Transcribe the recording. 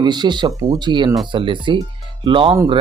ವಿಶೇಷ ಪೂಜೆಯನ್ನು ಸಲ್ಲಿಸಿ ಲಾಂಗ್.